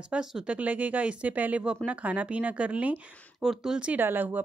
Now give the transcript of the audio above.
आसपास सूतक लगेगा। इससे पहले वो अपना खाना पीना कर लें और तुलसी डाला हुआ।